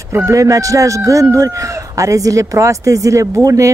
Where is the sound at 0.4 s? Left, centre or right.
Right.